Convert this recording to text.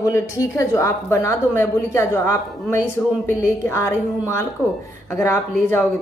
बोले ठीक है जो आप बना दो। मैं बोली क्या जो आप, मैं इस रूम पे लेके आ रही हूँ माल को, अगर आप ले जाओगे।